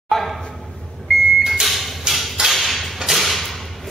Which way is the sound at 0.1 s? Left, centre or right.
Centre.